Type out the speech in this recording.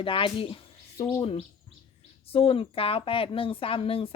ได้ที่ 0098131